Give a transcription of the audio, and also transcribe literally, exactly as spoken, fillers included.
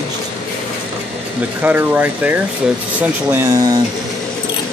The cutter right there, so it's essentially in.